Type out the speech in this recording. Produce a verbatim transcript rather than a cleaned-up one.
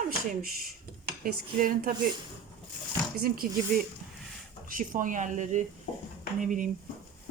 Bir şeymiş. Eskilerin tabi bizimki gibi şifon yerleri, ne bileyim.